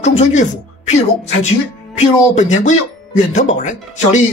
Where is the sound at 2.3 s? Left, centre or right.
Left.